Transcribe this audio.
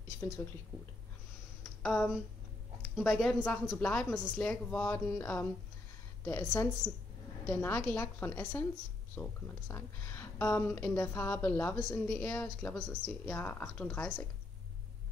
Ich finde es wirklich gut. Um bei gelben Sachen zu bleiben, es ist leer geworden. Der Nagellack von Essence, so kann man das sagen, in der Farbe Love is in the Air. Ich glaube, es ist die, ja, 38.